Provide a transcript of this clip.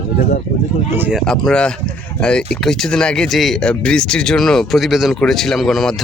জি, আপনারা কিছুদিন আগে যে ব্রিজটির জন্য প্রতিবেদন করেছিলাম গণমাধ্যম।